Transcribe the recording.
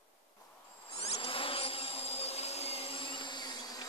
(no speech)